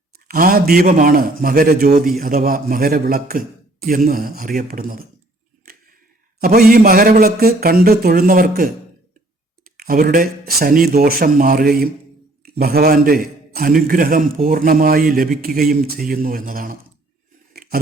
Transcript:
ആ ദീപമാണ് മകരജ്യോതി അഥവാ മകരവിളക്ക് എന്ന് അറിയപ്പെടുന്നത്. അപ്പോൾ ഈ മകരവിളക്ക് കണ്ട് തൊഴുന്നവർക്ക് അവരുടെ ശനി ദോഷം മാറുകയും ഭഗവാന്റെ അനുഗ്രഹം പൂർണ്ണമായി ലഭിക്കുകയും ചെയ്യുന്നു എന്നതാണ്.